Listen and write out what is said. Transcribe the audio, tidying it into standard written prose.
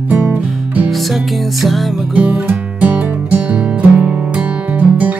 Stuck inside my groove.